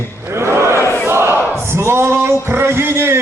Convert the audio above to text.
Слава Україні!